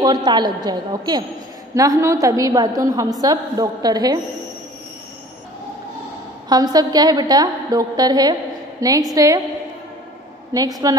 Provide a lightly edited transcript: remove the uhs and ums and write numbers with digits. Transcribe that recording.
और ता लग जाएगा। ओके, नहनु तबीबातुन, हम सब डॉक्टर है। हम सब क्या है बेटा? डॉक्टर है। नेक्स्ट है, नेक्स्ट वन।